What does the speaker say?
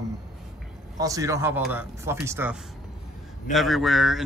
Also, you don't have all that fluffy stuff everywhere.